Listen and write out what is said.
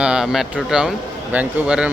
Metro town, ভ্যাঙ্কুভারের।